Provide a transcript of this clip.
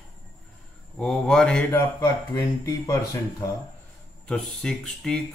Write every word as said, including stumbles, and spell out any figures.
Overhead आपका twenty percent था तो सिक्सटी।